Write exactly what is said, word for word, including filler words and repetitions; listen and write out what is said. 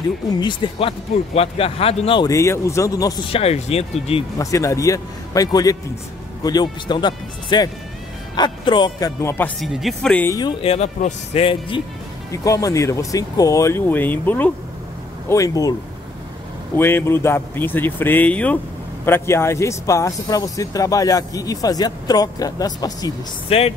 O mister quatro por quatro agarrado na orelha, usando o nosso sargento de marcenaria para encolher pinça, encolher o pistão da pinça, certo? A troca de uma pastilha de freio, ela procede de qual maneira? Você encolhe o êmbolo, ou êmbolo, o êmbolo da pinça de freio, para que haja espaço para você trabalhar aqui e fazer a troca das pastilhas, certo?